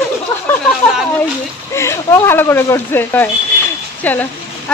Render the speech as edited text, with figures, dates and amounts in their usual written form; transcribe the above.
ও ভালো করে করছে। চলো।